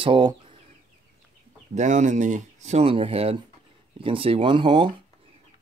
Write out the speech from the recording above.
Hole down in the cylinder head, you can see one hole.